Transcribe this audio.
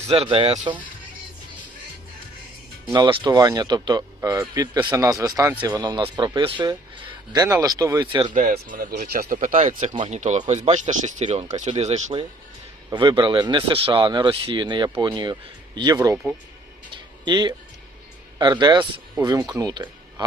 З РДСом. Налаштування, тобто підписи, назви станції, воно в нас прописує. Де налаштовується РДС? Мене дуже часто питають в цих магнітолах. Ось бачите шестеренка, сюди зайшли, вибрали не США, не Росію, не Японію, Європу. І РДС увімкнути.